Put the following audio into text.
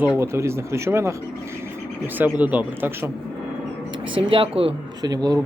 В різних речовинах, і все буде добре. Так що всім дякую. Сьогодні було.